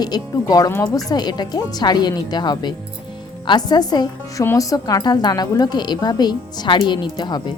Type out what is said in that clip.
একটু গরম অবস্থায় এটাকে ছাড়িয়ে নিতে হবে। আস্তে আস্তে সমস্ত কাঁঠাল দানাগুলোকে এভাবেই ছাড়িয়ে নিতে হবে।